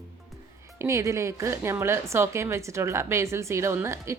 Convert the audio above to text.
ഇനി ഇതിലേക്ക് നമ്മൾ സോക്കയും വെച്ചിട്ടുള്ള ബേസിൽ സീഡ് ഒന്ന്